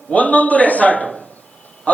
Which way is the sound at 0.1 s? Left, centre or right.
Left.